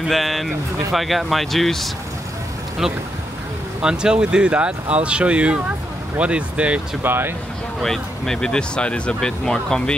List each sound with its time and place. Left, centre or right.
0.1 s speech: centre
7.0 s speech: right
7.8 s speech: centre